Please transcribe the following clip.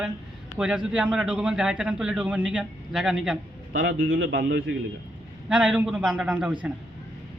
কইরা যদি আমরা ডকুমেন্ট দেখাইতে পারেন তাহলে ডকুমেন্ট নিকেন, জায়গা নিকেন। তারা দুজনে বান্ধ হয়েছে গেলে? না না, এরকম কোনো বান্দা টান্দা হয়েছে না।